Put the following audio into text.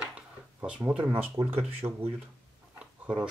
Посмотрим, насколько это все будет хорошо.